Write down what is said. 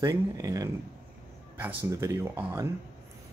Thing and passing the video on.